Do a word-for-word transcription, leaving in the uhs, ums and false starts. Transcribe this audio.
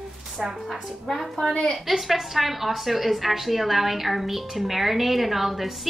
Some plastic wrap on it. This rest time also is actually allowing our meat to marinate in all of those